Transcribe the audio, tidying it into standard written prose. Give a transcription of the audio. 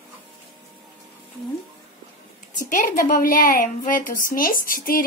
Теперь добавляем в эту смесь 4